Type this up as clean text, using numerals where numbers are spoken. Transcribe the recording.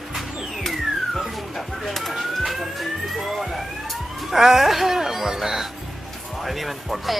หมดแล้ว ไอ้นี่มันผล